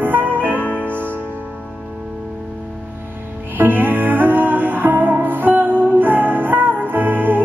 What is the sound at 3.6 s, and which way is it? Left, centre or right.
Music, right.